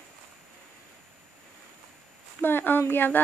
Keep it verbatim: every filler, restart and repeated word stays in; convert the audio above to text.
But, um, yeah, that.